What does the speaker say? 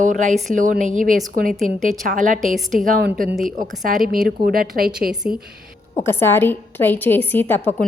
రైస్లో నెయ్యి వేసుకొని తింటే చాలా టేస్టీగా ఉంటుంది. ఒకసారి మీరు కూడా ట్రై చేసి తప్పకుండా.